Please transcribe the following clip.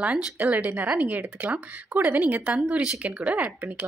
Lunch இல்லை டின்னராக நீங்கள் எடுத்துக்கலாம். கூடவே நீங்கள் தந்தூரி சிக்கன் கூட ஆட் பண்ணிக்கலாம்.